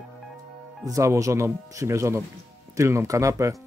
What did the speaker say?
Założoną, przymierzoną tylną kanapę.